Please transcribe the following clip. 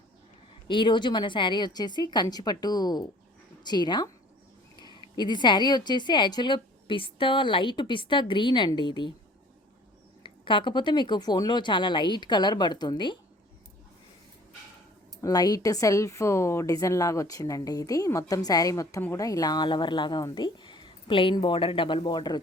ఈరోజు మన శారీ వచ్చేసి కంచిపట్టు చీర. ఇది శారీ వచ్చేసి యాక్చువల్గా పిస్తా, లైట్ పిస్తా గ్రీన్ అండి ఇది. కాకపోతే మీకు ఫోన్లో చాలా లైట్ కలర్ పడుతుంది. Light self design లాగా వచ్చిందండి ఇది. మొత్తం శారీ మొత్తం కూడా ఇలా ఆల్ ఓవర్ లాగా ఉంది. Plain border, double border.